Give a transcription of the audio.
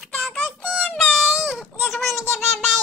Coco Stanbay. Just want to give everybody